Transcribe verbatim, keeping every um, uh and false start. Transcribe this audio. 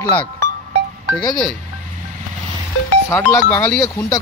লাখ, ঠিক আছে, ষাট লাখ বাঙালিকে খুনটা।